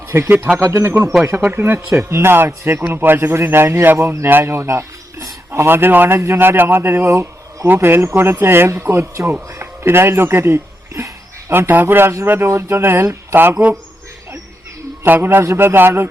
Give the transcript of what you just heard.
সে কি থাকার জন্য কোনো পয়সা কাটি নিচ্ছে? না, সে কোনো পয়সা করে নেয়নি এবং নেয়ও না। আমাদের অনেকজনারই আমাদের ও খুব হেল্প করেছে, হেল্প করছো প্রায় লোকেরই। এখন ঠাকুর আশীর্বাদ ওর জন্য হেল্প থাকুক, ঠাকুর আশীর্বাদ আরো।